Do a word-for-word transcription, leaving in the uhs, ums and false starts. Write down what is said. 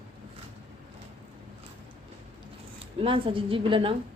माणसाच्या जिभेला ना.